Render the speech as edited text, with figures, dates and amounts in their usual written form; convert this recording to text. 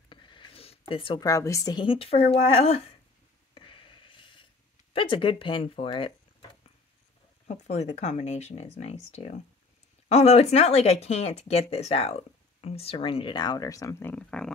This will probably stay inked for a while. But it's a good pen for it. Hopefully the combination is nice too. Although it's not like I can't get this out. I can syringe it out or something if I want.